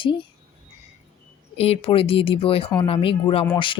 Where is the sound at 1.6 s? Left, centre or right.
Left.